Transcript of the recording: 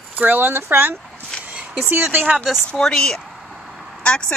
Grill on the front. You see that they have the sporty accent.